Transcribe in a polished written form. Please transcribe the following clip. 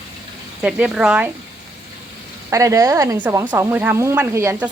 เสร็จเรียบร้อย ไปเด้อหนึ่งสมองสองมือทำมุ่งมั่นขยันจะ